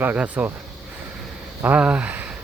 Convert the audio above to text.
가서.